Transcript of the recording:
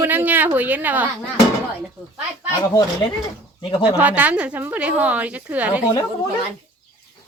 น้ำยาหัวเย็นนะบ่ ล้างหน้าอร่อยนะไปไป เอากระโพดนี่เลยนี่กระโพด พอตามแต่ฉันบ่ได้ห่อจะเถื่อเลย เอากระโพดแล้วกระโพดแล้ว